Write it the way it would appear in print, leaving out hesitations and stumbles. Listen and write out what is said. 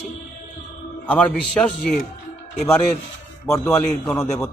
আমার বিশ্বাস যে এবারের বড়দোয়ালির গণদেবতা।